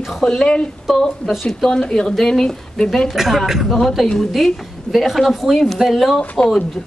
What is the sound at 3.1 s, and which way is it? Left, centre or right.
A woman's voice, centre.